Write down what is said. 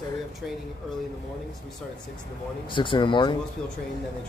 So we have training early in the morning, so we start at 6 in the morning. 6 in the morning? So most people train, then they